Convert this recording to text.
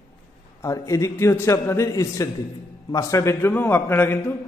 আর এদিকটি হচ্ছে আপনাদের ইস্টের দিক। মাস্টার বেডরুমেও আপনারা কিন্তু